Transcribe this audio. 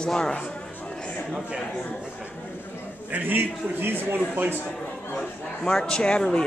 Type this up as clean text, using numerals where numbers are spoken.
Wara. And he's the one who placed them. Mark Chatterley